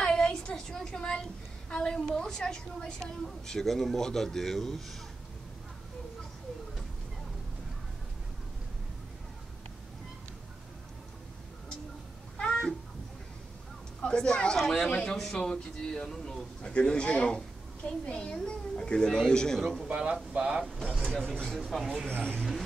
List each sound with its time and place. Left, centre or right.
0.0 s a sound: centre
2.0 s a woman's voice: centre
12.4 s cat: centre
14.0 s a man's voice: centre
14.6 s a woman's voice: centre
19.6 s a man's voice: centre
19.9 s speech: right
21.0 s a woman's voice: centre
21.4 s speech: centre